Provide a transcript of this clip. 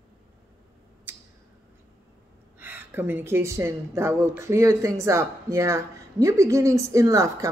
Communication that will clear things up. Yeah. New beginnings in love.